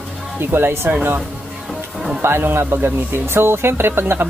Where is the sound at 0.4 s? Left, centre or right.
Right.